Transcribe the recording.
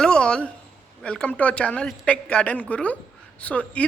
Hello all, welcome to our channel Tech Garden Guru. So ఈ